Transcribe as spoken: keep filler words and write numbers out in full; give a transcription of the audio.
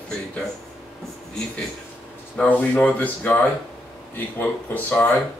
Theta d theta. Now we know this guy equal cosine.